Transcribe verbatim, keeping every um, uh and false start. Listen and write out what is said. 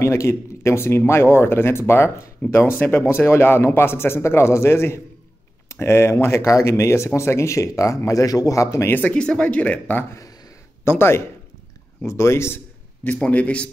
Que tem um cilindro maior, trezentos bar, então sempre é bom você olhar, não passa de sessenta graus. Às vezes, é, uma recarga e meia você consegue encher, tá? Mas é jogo rápido também. Esse aqui você vai direto, tá? Então tá aí, os dois disponíveis.